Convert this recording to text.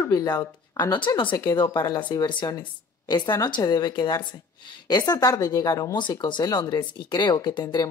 Turbilud anoche no se quedó para las diversiones. Esta noche debe quedarse. Esta tarde llegaron músicos de Londres y creo que tendremos.